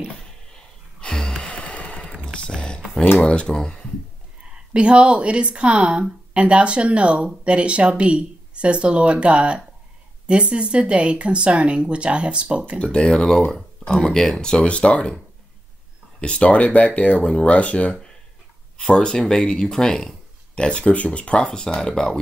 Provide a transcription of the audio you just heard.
It's sad. But anyway, let's go on. Behold, it is come, and thou shalt know that it shall be, says the Lord God. This is the day concerning which I have spoken. The day of the Lord, Armageddon. So it's starting. It started back there when Russia first invaded Ukraine. That scripture was prophesied about.